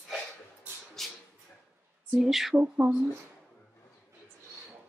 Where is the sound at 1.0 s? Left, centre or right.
Centre.